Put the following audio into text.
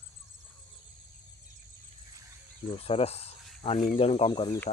જો સરસ આ નીંદણનું કામ કરેલું છે.